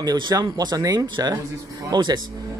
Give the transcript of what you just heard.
Museum. What's your name, sir? Moses. Moses.